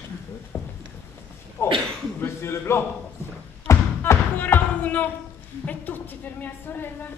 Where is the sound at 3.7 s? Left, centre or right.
Left.